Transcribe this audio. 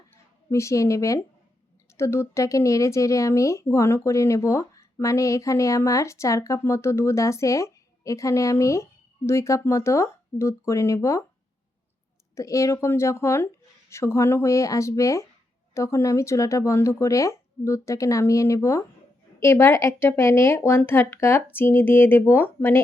মিশিয়ে নেবেন। তো দুধটাকে নেড়ে চেড়ে আমি ঘন করে নেব। মানে এখানে আমার 4 কাপ মতো দুধ আছে, এখানে আমি 2 কাপ মতো দুধ করে নেব। তো এরকম যখন ঘন হয়ে আসবে তখন আমি চুলাটা বন্ধ করে দুধটাকে নামিয়ে নেব। এবার একটা প্যানে 1/3 কাপ চিনি দিয়ে দেব, মানে।